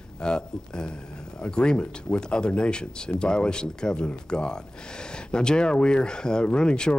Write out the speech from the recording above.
agreement with other nations in violation of the covenant of God. Now, J.R., we are running short.